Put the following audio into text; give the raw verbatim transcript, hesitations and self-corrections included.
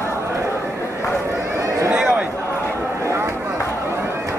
सुनिएगा भाई।